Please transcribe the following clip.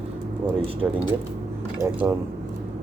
পরে স্টার্টিংয়ের। এখন।